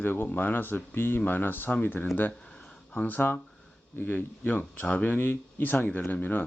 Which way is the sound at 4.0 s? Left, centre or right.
Left.